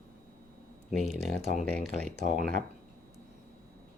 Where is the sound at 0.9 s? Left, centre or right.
Centre.